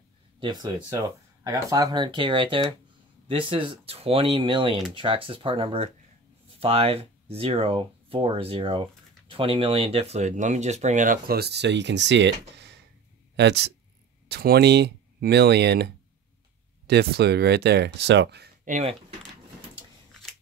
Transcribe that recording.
Diff fluid. So I got 500K right there. This is 20 million. Traxxas part number 5040, 20 million diff fluid. Let me just bring that up close so you can see it. That's 20 million diff fluid right there. So anyway,